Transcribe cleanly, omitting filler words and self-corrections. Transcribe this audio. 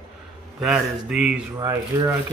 That is these right here, I